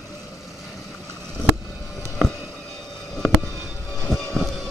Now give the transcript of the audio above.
(no speech)